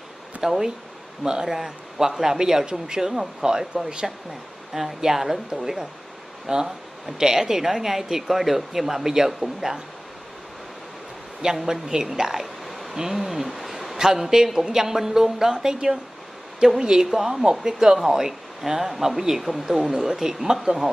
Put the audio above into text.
Tối mở ra, hoặc là bây giờ sung sướng không, khỏi coi sách nè, già lớn tuổi rồi đó, trẻ thì nói ngay thì coi được, nhưng mà bây giờ cũng đã văn minh hiện đại. Thần tiên cũng văn minh luôn đó, thấy chưa? Cho quý vị có một cái cơ hội mà quý vị không tu nữa thì mất cơ hội.